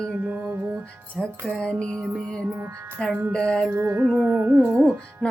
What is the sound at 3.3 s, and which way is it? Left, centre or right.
Music, centre.